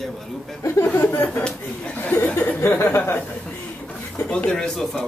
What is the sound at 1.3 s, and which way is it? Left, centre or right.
Speech, centre.